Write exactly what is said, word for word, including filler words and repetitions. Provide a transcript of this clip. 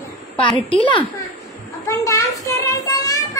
पार्टीला? आपण डान्स करायचा ना.